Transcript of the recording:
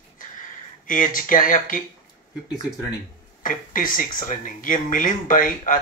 As क्या है आपकी? 56 रनिंग। 56 रनिंग। ये मिलिंद भाई।